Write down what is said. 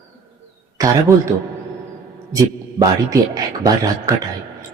তারা বলতো যে বাড়িতে একবার রাত কাটায়।